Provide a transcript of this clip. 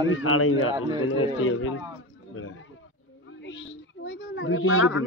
2-3।